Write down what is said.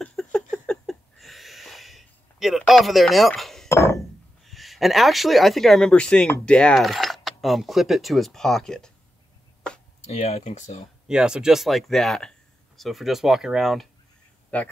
Get it off of there now. And actually, I think I remember seeing Dad clip it to his pocket. Yeah, I think so. Yeah, so just like that. So if we're just walking around, that